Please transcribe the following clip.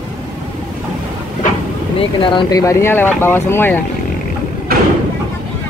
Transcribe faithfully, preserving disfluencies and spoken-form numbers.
Ini kendaraan pribadinya lewat bawah semua ya.